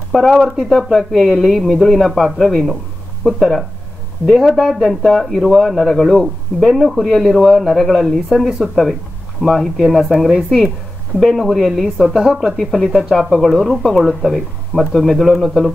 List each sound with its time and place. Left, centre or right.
0.1 s speech: centre
12.1 s a woman's voice: centre
12.4 s speech: centre